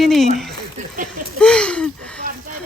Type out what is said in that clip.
นี่